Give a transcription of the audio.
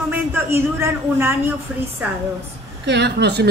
Momento y duran un año frisados. כן, אנחנו נשים.